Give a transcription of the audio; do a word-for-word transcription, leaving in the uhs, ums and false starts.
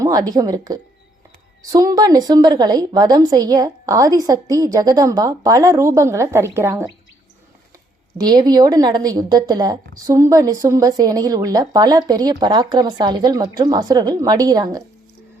அதிகம் இருக்கு. சும்ப நிசும்பர்களை வதம் செய்ய ஆதிசக்தி ஜெகதம்பா பல ரூபங்களை தரிக்கிறாங்க. தேவியோடு நடந்த யுத்தத்துல சும்ப நிசும்ப சேனையில் உள்ள பல பெரிய பராக்கிரமசாலிகள் மற்றும் அசுரர்கள் மடிகிறாங்க.